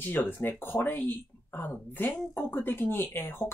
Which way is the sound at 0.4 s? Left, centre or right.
Left.